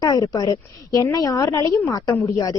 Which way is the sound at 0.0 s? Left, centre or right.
Left.